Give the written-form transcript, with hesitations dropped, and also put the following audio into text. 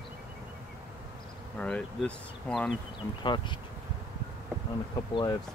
Alright, this one untouched. On a couple I have